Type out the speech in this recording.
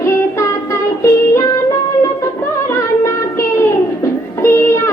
তাকাই টিয়া নলক পরা নাকে। টিয়া।